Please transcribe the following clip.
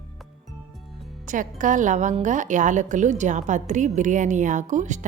చెక్క, లవంగ, యాలకులు, జాపత్రి, బిర్యానీ ఆకు,